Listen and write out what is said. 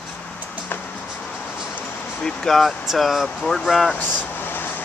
We've got board racks.